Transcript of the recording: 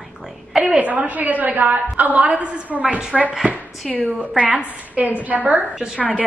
Likely. Anyways, I want to show you guys what I got. A lot of this is for my trip to France in September. Just trying to get